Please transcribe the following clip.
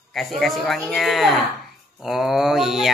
Kasih uangnya. Oh iya.